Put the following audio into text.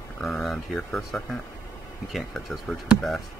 Run around here for a second. You can't catch us, we're too fast.